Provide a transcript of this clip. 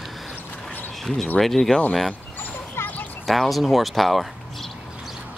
She's ready to go, man. 1,000 horsepower.